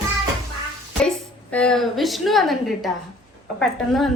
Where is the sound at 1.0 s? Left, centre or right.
Centre.